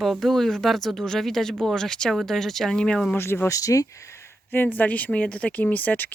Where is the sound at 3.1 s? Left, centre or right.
Left.